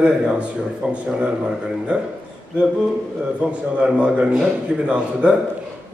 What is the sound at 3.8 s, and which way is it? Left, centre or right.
Speech, centre.